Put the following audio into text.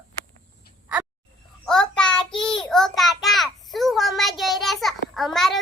ઓ કાકી, ઓ કાકા, શું હોમાં જોઈ રહ્યા છો? અમારો.